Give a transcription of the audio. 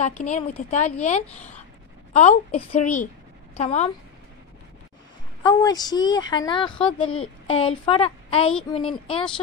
ساكنين متتاليين أو 3، تمام. أول شي حناخذ الفرع A من ال.